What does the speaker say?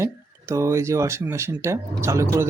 তো এই যে ওয়াশিং মেশিনটা চালু করে।